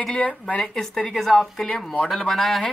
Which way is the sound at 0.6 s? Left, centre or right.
Centre.